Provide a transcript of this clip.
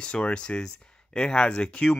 Resources. It has a Q.